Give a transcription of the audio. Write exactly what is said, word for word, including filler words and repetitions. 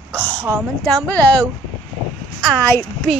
Comment down below. I B.